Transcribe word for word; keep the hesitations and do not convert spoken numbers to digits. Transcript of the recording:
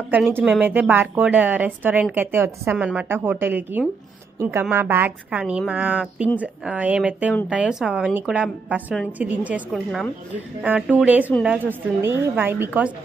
అక్కడి నుంచి మేమైతే బార్కోడ్ రెస్టారెంట్కి అయితే వచ్చేసామన్నమాట, హోటల్కి. ఇంకా మా బ్యాగ్స్ కానీ మా థింగ్స్ ఏమైతే ఉంటాయో సో అవన్నీ కూడా బస్సులో నుంచి దించేసుకుంటున్నాం. టూ డేస్ ఉండాల్సి వస్తుంది. Why because?